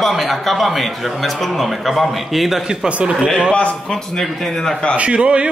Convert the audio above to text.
Acabamento, já começa pelo nome, acabamento. E ainda aqui passando E aí passa, quantos negros tem dentro da casa? Tirou aí.